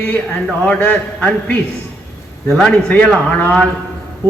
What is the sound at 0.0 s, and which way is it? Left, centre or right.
A man's voice, centre.